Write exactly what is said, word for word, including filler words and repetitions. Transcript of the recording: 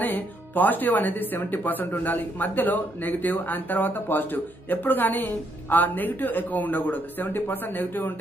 Positive అనేది seventy percent ఉండాలి, మధ్యలో నెగిటివ్ అండ్ తర్వాత పాజిటివ్. ఎప్పుడు కానీ ఆ నెగిటివ్ ఎక్కువ ఉండకూడదు. Seventy percent negative ఉంటే.